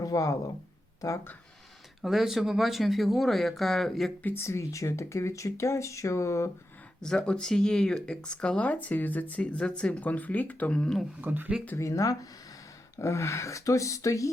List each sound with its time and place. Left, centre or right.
0.0 s speech: left
2.0 s speech: centre
4.2 s speech: left
4.4 s speech: left
7.0 s speech: centre
11.2 s speech: right
11.8 s speech: left